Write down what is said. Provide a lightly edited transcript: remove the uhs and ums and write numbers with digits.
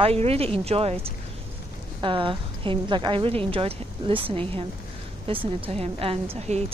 I really enjoyed him. Like, I really enjoyed listening to him, and he